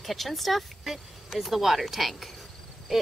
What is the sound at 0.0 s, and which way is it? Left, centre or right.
Speech, centre.